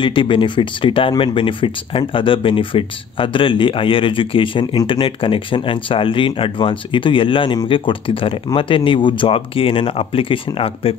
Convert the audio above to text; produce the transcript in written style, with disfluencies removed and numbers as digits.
Benefits, retirement benefits and other benefits. ಅದರಲ್ಲಿ higher education, internet connection and salary in advance, ಇದು ಎಲ್ಲ ನಿಮಗೆ ಕೊಡ್ತಿದ್ದಾರೆ. ಮತ್ತು ನೀವು ಜಾಬ್ಗೆ ಏನೇನು ಅಪ್ಲಿಕೇಶನ್ ಹಾಕಬೇಕು.